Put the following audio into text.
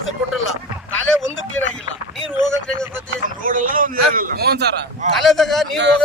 ಕೊಟ್ಟಿಲ್ಲ. ಕಾಲೇ ಒಂದು ಕ್ಲೀನ್ ಆಗಿಲ್ಲ. ನೀರು ಹೋಗಂದ್ರೆ ಹೆಂಗಾಗ್ತತಿ? ರೋಡ್ ಎಲ್ಲ ಒಂದು ಏನಿಲ್ಲ. ಹ್ಞೂ ಸರ್. ಕಾಲೇದಾಗ ನೀರು ಹೋಗ.